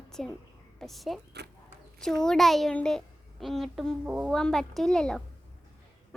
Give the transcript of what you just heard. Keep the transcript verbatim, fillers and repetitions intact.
പക്ഷെ ചൂടായതുകൊണ്ട് എങ്ങോട്ടും പോവാൻ പറ്റില്ലല്ലോ.